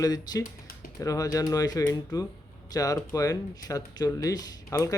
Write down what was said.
দিচ্ছি, 13,900 ইন্টু 4.47, হালকা।